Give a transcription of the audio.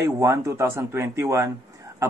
1, 2021.